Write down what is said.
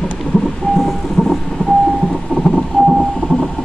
(no speech)